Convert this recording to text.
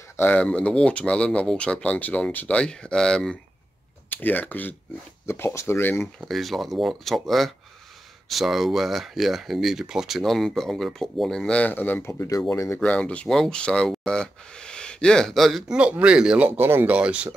And the watermelon I've also planted on today. Yeah, because the pots they're in is like the one at the top there. So yeah, it needed potting on, but I'm going to put one in there and then probably do one in the ground as well. So yeah, there's not really a lot gone on, guys.